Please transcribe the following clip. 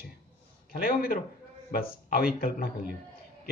ખ્યાલ આવ્યો મિત્રો? બસ આવી કલ્પના કરી લ્યો.